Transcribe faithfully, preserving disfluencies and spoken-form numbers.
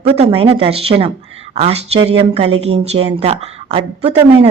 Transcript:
అద్భుతమైన దర్శనం, ఆశ్చర్యం కలిగించేంత అద్భుతమైన.